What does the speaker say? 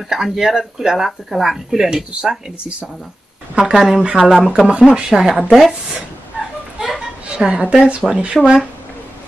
Marka canjeerada kuli, alaabta kala kuli aan tusaa ila sii socdaa. Halkaani maxaa lama ka maqno? Shaahi cadees, shaahi cadees waan shubaa.